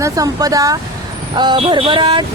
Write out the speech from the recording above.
संपदा, भरभराट.